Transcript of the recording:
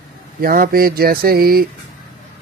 यहाँ पे जैसे ही।